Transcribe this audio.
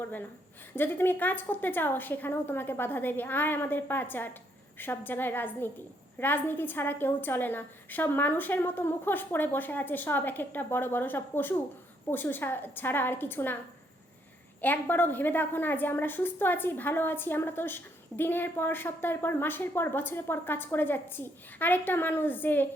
করবে না। যদি তুমি কাজ করতে চাও, সেখানেও তোমাকে বাধা দেবে, আয় আমাদের পা চাট। সব জায়গায় রাজনীতি, রাজনীতি ছাড়া কেউ চলে না। সব মানুষের মতো মুখোশ পরে বসে আছে, সব এক একটা বড় বড় সব পশু, পশু ছাড়া আর কিছু না। একবারও ভেবে দেখো না যে আমরা সুস্থ আছি, ভালো আছি, আমরা তো দিনের পর, সপ্তাহের পর, মাসের পর, বছরের পর কাজ করে যাচ্ছি। আরেকটা মানুষ যে